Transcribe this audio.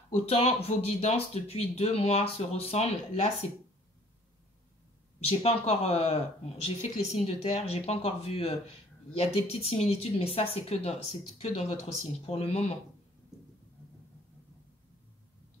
Autant vos guidances depuis 2 mois se ressemblent. Là, c'est... J'ai pas encore... J'ai fait que les signes de terre, j'ai pas encore vu... Il y a des petites similitudes, mais ça, c'est que dans votre signe, pour le moment.